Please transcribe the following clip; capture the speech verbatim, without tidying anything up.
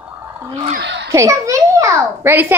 Okay. It's a video. Ready, set.